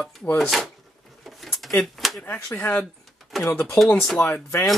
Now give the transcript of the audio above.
Was it actually had, you know, the pull and slide. Van